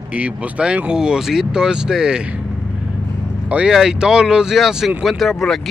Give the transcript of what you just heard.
Y pues está en jugosito este. Oye, y todos los días se encuentra por aquí.